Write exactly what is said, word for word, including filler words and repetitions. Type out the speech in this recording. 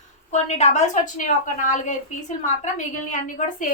కొన్ని డబల్స్ వచ్చినాయి, ఒక నాలుగైదు పీసులు మాత్రం. మిగిలిన అన్ని కూడా సేమ్.